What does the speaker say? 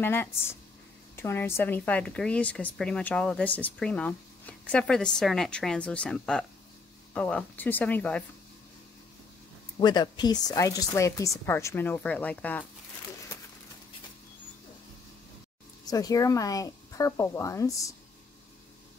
Minutes, 275 degrees, because pretty much all of this is Premo, except for the Cernit translucent, but oh well, 275. With a piece, I just lay a piece of parchment over it like that. So here are my purple ones.